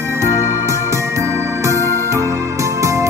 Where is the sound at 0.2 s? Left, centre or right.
Right.